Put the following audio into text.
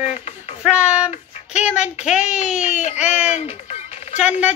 From Kim and Kay and Channa.